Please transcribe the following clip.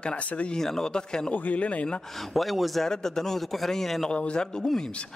Ganacsada yihiin, annagoo dadkeena u hiilinayna, waa in wasaaradda danahooda ku xiran yihiin ay noqdaan wasaaradda ugu muhiimsan.